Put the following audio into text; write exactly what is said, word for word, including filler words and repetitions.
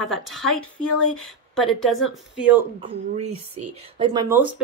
Have that tight feeling, but it doesn't feel greasy. Like my most